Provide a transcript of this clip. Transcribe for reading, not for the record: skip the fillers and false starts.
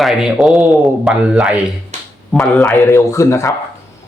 นี่โอ้บรรลัย บรรลัยเร็วขึ้นนะครับ